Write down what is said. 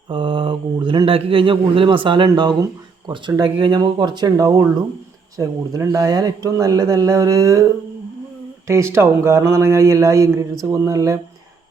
കൂടുതലുണ്ടാക്കി കഴിഞ്ഞാൽ കൂടുതൽ മസാല ഉണ്ടാകും, കുറച്ചുണ്ടാക്കി കഴിഞ്ഞാൽ നമുക്ക് കുറച്ചേ ഉണ്ടാവുള്ളൂ. പക്ഷേ കൂടുതലുണ്ടായാൽ ഏറ്റവും നല്ല ഒരു ടേസ്റ്റാവും. കാരണം എന്ന് പറഞ്ഞു കഴിഞ്ഞാൽ എല്ലാ ഇൻഗ്രീഡിയൻസും ഒന്ന് നല്ല.